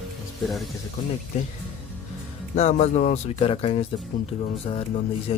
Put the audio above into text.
Esperar que se conecte. Nada más nos vamos a ubicar acá en este punto y vamos a dar donde dice